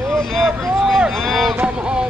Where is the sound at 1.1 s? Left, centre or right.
Centre.